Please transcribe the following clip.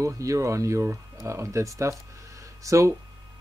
Here on your on that stuff. So.